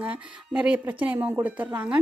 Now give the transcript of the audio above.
நிறைய பிரச்சனை முகம் கொடுத்துட்றாங்க.